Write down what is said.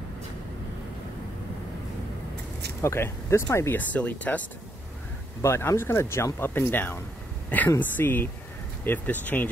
Okay, this might be a silly test, but I'm just gonna jump up and down and see if this changes.